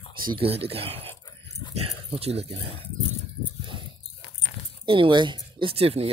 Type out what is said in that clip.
She good to go. Yeah, what you looking at? Anyway, it's Tiffany.